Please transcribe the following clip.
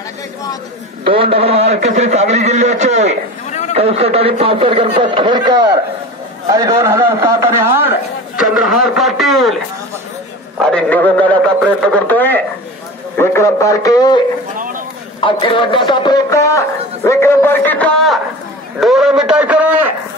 दोन डबल महाराष्ट्र केसरी सांगली जिल्ह्याचे 64 आणि 65 गणपत खेडकर आणि 2007 आणि 8 चंद्रहार पाटील. आणि निघून जाण्याचा प्रयत्न करतोय विक्रम पारखे. अखेर वाढण्याचा प्रयत्न विक्रम पारखेचा. डोळा मिटायचं.